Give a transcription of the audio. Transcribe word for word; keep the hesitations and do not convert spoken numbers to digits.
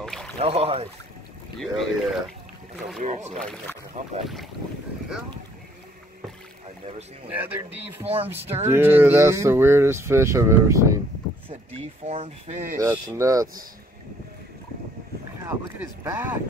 Nice. Hell yeah. That's a weird size. Like a humpback. I've never seen one. Another deformed sturgeon, dude, that's the weirdest fish I've ever seen. It's a deformed fish. That's nuts. Look out, look at his back.